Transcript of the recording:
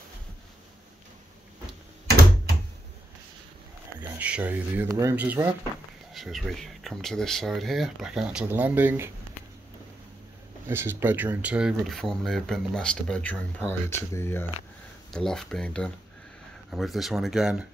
I'm going to show you the other rooms as well. So as we come to this side here, back out to the landing. This is bedroom 2, would have formerly have been the master bedroom prior to the loft being done. And with this one again,